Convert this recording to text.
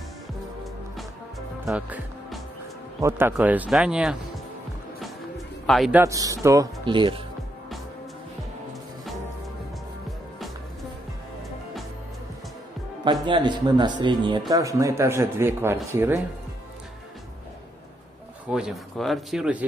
Так, вот такое здание. Айдат 100 лир. Поднялись мы на средний этаж. На этаже две квартиры. Входим в квартиру.